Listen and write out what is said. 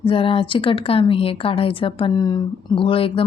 जरा चिकट काम हे काढायचं, पण घोळ एकदम.